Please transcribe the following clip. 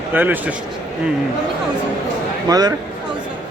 Railway station. Mother?